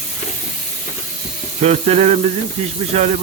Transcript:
Köftelerimizin pişmiş hali.